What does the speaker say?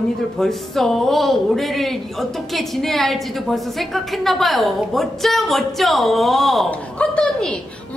언니들 벌써 올해를 어떻게 지내야 할지도 벌써 생각했나 봐요. 멋져요, 멋져. 커터 언니,